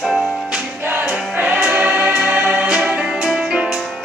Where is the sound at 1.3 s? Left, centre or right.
Right.